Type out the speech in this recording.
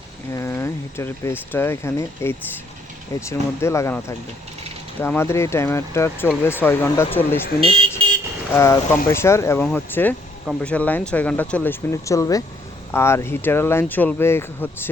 হিটারের পেজটা এখানে এইচের মধ্যে লাগানো থাকবে। তো আমাদের এই টাইমারটা চলবে 6 ঘন্টা 40 মিনিট কম্প্রেসার এবং হচ্ছে কম্প্রেসার লাইন 6 ঘন্টা 40 মিনিট চলবে, আর হিটারের লাইন চলবে হচ্ছে।